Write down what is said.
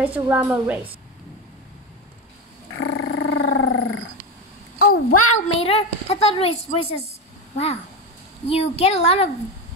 Race-O-Rama race. Oh wow, Mater! I thought race races. Wow. You get a lot of.